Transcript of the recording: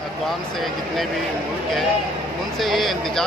अक़वाम से जितने भी मुल्क हैं उनसे ये इल्तिजा।